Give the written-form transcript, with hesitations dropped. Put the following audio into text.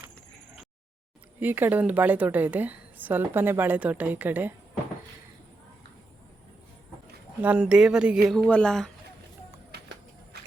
ಈ ಕಡೆ ಒಂದು ಬಾಳೆ ತೋಟ ಇದೆ, ಸ್ವಲ್ಪನೇ ಬಾಳೆ ತೋಟ ಈ ಕಡೆ. ನಾನು ದೇವರಿಗೆ ಹೂವೆಲ್ಲ.